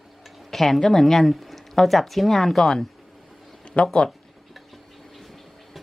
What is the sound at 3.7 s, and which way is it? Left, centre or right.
Speech, left.